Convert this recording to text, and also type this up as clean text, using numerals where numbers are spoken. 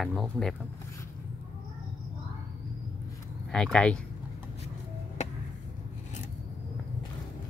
Cành mốt cũng đẹp lắm. Hai cây.